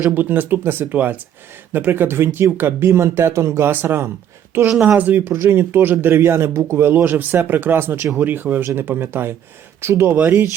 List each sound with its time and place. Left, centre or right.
0.1 s speech: right
4.8 s speech: right
6.6 s speech: right
6.8 s speech: right